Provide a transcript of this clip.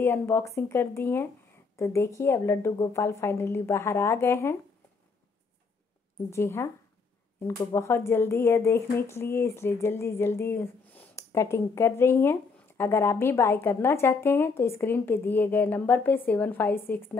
Unboxing कर दी है। तो देखिए अब लड्डू गोपाल फाइनली बाहर आ गए हैं। जी हाँ, इनको बहुत जल्दी है देखने के लिए, इसलिए जल्दी जल्दी कटिंग कर रही हैं। अगर आप भी बाय करना चाहते हैं तो स्क्रीन पे दिए गए नंबर पे 7569।